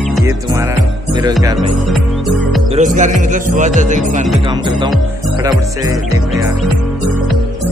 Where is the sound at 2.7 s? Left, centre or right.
Right.